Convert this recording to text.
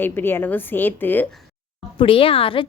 கைப்பிடி அளவு சேர்த்து அப்படியே அரைச்சி.